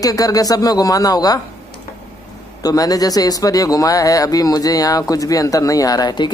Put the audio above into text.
एक एक करके सब में घुमाना होगा। तो मैंने जैसे इस पर ये घुमाया है, अभी मुझे यहाँ कुछ भी अंतर नहीं आ रहा है, ठीक।